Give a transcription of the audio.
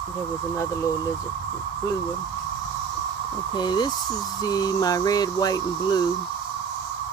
There was another little lizard, blue one. Okay, this is my red, white, and blue.